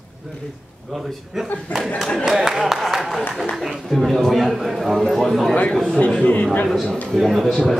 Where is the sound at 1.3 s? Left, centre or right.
Centre.